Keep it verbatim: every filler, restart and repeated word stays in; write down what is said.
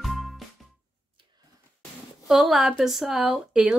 Olá, pessoal! Eu